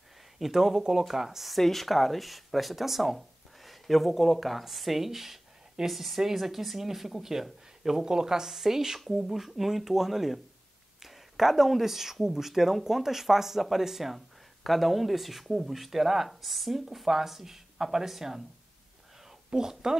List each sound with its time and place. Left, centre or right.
0.4 s speech: centre
19.5 s speech: centre